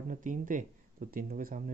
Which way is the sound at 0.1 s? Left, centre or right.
Right.